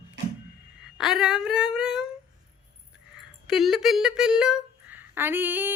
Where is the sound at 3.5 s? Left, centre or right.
Centre.